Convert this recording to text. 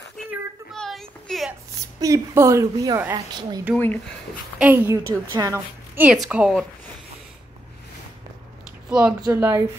Weird, yes, people, we are actually doing a YouTube channel. It's called Vlogs Are Life.